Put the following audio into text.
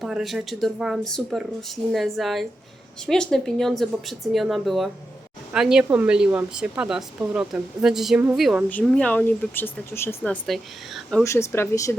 Parę rzeczy, dorwałam super roślinę za śmieszne pieniądze, bo przeceniona była. A nie pomyliłam się, pada z powrotem. Znaczy się mówiłam, że miało niby przestać o 16, a już jest prawie 17.